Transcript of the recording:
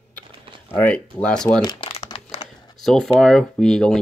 Alright, last one. So far, we only